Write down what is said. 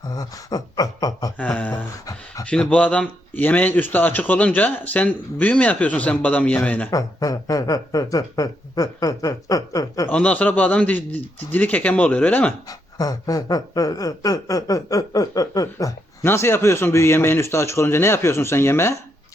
He. Şimdi bu adam yemeğin üstü açık olunca sen büyü mü yapıyorsun sen bu adamın yemeğine? Ondan sonra bu adamın dili kekeme oluyor, öyle mi? Nasıl yapıyorsun büyü yemeğin üstü açık olunca, ne yapıyorsun sen yemeğe?